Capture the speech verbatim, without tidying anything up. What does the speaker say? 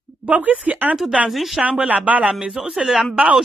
Bobrisky entre dans une chambre là-bas à la maison, c'est là-bas.